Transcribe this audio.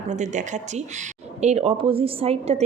আপনাদের দেখাচ্ছি। এর অপোজিট সাইডটাতে।